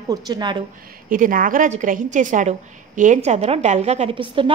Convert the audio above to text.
కూర్చున్నాడు. ఇది నాగరాజు గ్రహించేశాడు. ఏం చంద్రం డల్గా కనిపిస్తున్నా?